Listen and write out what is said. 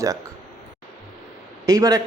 যাক। এইবার।